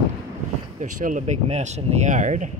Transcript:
There's still a big mess in the yard.